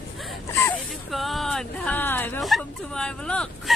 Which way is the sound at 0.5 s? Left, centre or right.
Centre.